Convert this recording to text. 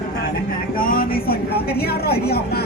นะคะก็ในส่วนของกะทิอร่อยดีของเรา